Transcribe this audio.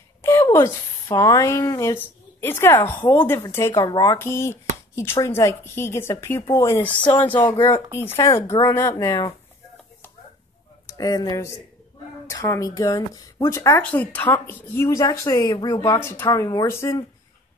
It was fine. It's got a whole different take on Rocky. He trains like he gets a pupil, and his son's all grown. He's kind of grown up now. And there's Tommy Gunn, which actually he was actually a real boxer, Tommy Morrison.